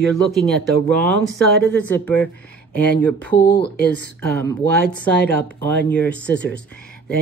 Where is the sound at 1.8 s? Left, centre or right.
Centre.